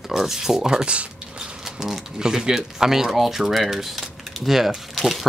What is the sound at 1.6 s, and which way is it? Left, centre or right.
Speech, centre.